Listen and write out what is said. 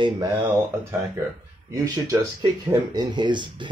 Malattacker. You should just kick him in his